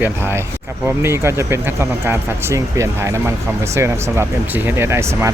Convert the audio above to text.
ปลี่ยนถ่ายครับผมนี่ก็จะเป็นขั้นตอนของการ flushing เปลี่ยนถ่ายน้ำมันคอมเพรสเซอร์นะครับสำหรับ MG HS i Smart.